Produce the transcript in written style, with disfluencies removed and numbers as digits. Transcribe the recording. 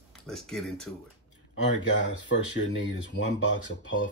Let's get into it. All right, guys, first you'll need is one box of puff